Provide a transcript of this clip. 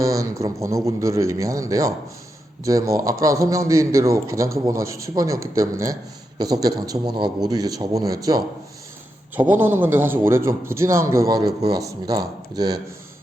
그런 번호군들을 의미하는데요. 이제 뭐 아까 설명드린 대로 가장 큰 번호가 17번이었기 때문에 6개 당첨 번호가 모두 이제 저번호였죠. 저번호는 근데 사실 올해 좀 부진한 결과를 보여왔습니다. 이제